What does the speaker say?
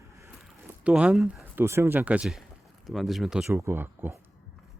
또한 또 수영장까지 또 만드시면 더 좋을 것 같고.